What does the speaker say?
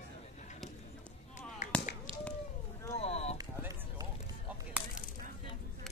Let's go.